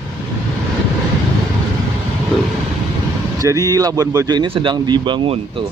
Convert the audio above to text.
Tuh. Jadi Labuan Bajo ini sedang dibangun tuh.